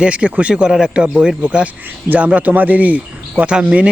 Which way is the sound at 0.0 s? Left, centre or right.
Centre.